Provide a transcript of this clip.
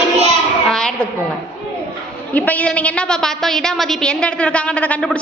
இடத்துக்கு போங்க. இப்போ இதில் நீங்கள் என்னப்பா பார்த்தோம்? இட மதிப்பு எந்த இடத்துல இருக்காங்கன்றதை கண்டுபிடிச்சி.